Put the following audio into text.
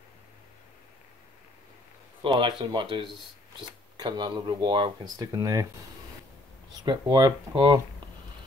What I actually might do is just cut another little bit of wire we can stick in there. Scrap wire pile.